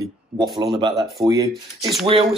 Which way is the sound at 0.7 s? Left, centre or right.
Centre.